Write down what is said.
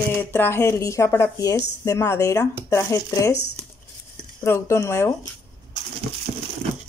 Traje lija para pies de madera, traje 3, producto nuevo.